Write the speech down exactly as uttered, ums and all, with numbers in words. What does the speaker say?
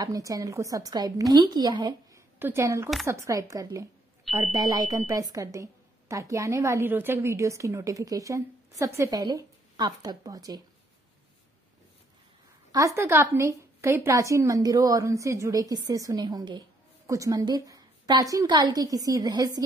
आपने चैनल को सब्सक्राइब नहीं किया है तो चैनल को सब्सक्राइब कर लें और bell icon press कर दें ताकि आने वाली रोचक वीडियोस की नोटिफिकेशन सबसे पहले आप तक पहुंचे। आज तक आपने कई प्राचीन मंदिरों और उनसे जुड़े किस्से सुने होंगे। कुछ मंदिर प्राचीन काल के किसी रहस्य।